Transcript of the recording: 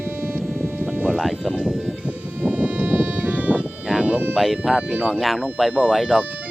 มันบ่หลายส่ำหมู่ ย่างลงไป พาพี่น้องย่างลงไปบ่ไหวดอก